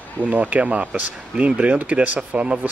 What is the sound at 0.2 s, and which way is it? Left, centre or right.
Speech, right.